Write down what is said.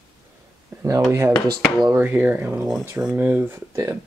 Now we have just the lower here, and we want to remove the